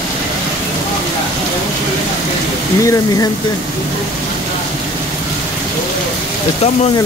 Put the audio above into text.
Miren, mi gente, estamos en el